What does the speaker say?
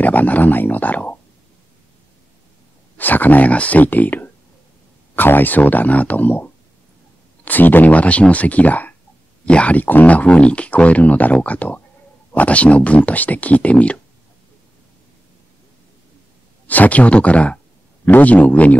ればならないのだろう。魚屋がせいている。かわいそうだなぁと思う。ついでに私の咳が、やはりこんな風に聞こえるのだろうかと、私の分として聞いてみる。先ほどから路地の上に。